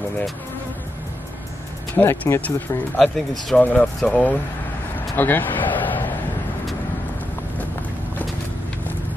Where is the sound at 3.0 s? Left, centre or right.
Centre.